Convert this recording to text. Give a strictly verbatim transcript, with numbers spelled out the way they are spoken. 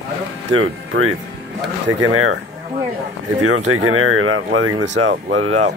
Dude, breathe. Take in air. Here. If you don't take in air, you're not letting this out. Let it out.